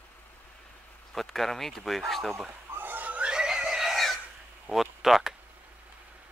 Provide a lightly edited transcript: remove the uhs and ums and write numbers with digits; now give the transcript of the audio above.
Подкормить бы их, чтобы... Вот так.